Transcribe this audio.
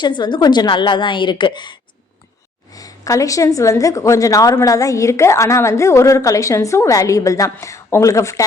வந்து கொஞ்சம் நல்லா தான் இருக்குது. கலெக்ஷன்ஸ் வந்து கொஞ்சம் நார்மலாக தான் இருக்குது. ஆனால் வந்து ஒரு ஒரு கலெக்ஷன்ஸும் வேல்யூபிள் தான் உங்களுக்கு.